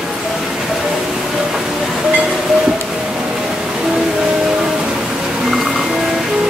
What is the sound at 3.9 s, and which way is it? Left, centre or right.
Music, centre.